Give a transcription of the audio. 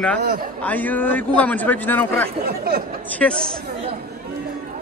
ना आयै गगा मोनजोब्बाय बिनानावफ्रा सेस।